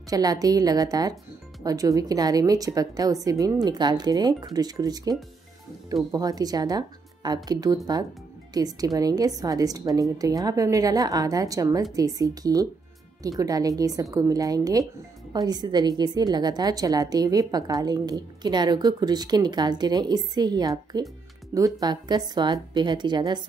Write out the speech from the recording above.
चलाते ही लगातार, और जो भी किनारे में चिपकता है उसे भी निकालते रहें खुरुच खुरुच के। तो बहुत ही ज़्यादा आपके दूध पाक टेस्टी बनेंगे, स्वादिष्ट बनेंगे। तो यहाँ पे हमने डाला आधा चम्मच देसी घी। घी को डालेंगे, सबको मिलाएंगे और इसी तरीके से लगातार चलाते हुए पका लेंगे। किनारों को खुरुच के निकालते रहें, इससे ही आपके दूध पाक का स्वाद बेहद ही ज़्यादा।